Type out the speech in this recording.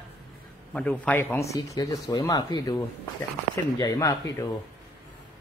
มาดูไฟของสีเขียวจะสวยมากพี่ดูเส้นใหญ่มากพี่ดู